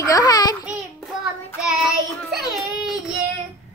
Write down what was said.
Go ahead. Happy birthday to you.